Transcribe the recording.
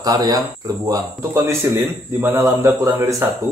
Bakar yang terbuang. Untuk kondisi lean, di mana lambda kurang dari 1,